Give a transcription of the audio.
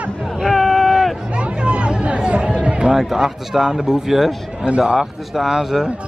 Kijk, daarachter staan de boefjes. En daarachter staan ze.